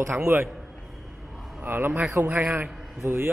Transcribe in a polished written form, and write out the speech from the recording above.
Tháng 10 năm 2022 với.